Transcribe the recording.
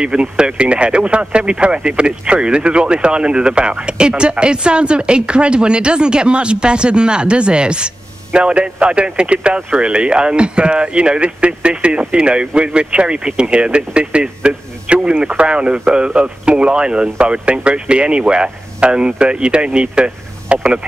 Ravens circling the head. It all sounds terribly poetic, but it's true. This is what this island is about. It sounds incredible, and it doesn't get much better than that, does it? No, I don't think it does really. And you know, this is, you know, we're cherry picking here. This is the jewel in the crown of small islands, I would think, virtually anywhere. And you don't need to hop on a